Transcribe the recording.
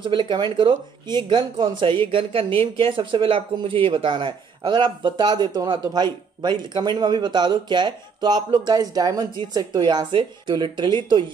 सबसे पहले कमेंट करो कि ये गन कौन सा है, ये गन का नेम क्या है, सबसे पहले आपको मुझे ये बताना है। अगर आप बता देते हो ना तो भाई कमेंट में अभी बता दो क्या है, तो आप लोग गाइस डायमंड जीत सकते हो यहाँ से। तो लिटरली तो।